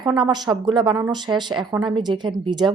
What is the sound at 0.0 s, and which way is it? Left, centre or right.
A woman's voice, centre.